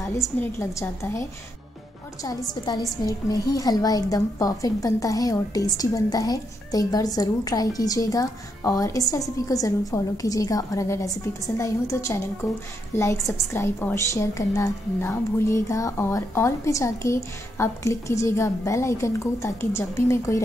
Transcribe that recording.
40 minute लग जाता है और 40-45 मिनट में ही हलवा एकदम परफेक्ट बनता है और टेस्टी बनता है। तो एक बार ज़रूर ट्राई कीजिएगा और इस रेसिपी को ज़रूर फॉलो कीजिएगा। और अगर रेसिपी पसंद आई हो तो चैनल को लाइक, सब्सक्राइब और शेयर करना ना भूलिएगा। और ऑल पे जाके आप क्लिक कीजिएगा बेल आइकन को, ताकि जब भी मैं कोई